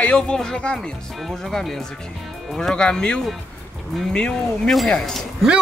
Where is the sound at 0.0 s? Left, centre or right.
Centre.